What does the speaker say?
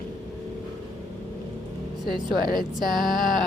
สวยๆเลยจ้า